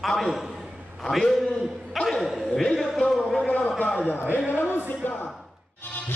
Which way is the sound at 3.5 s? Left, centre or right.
Left.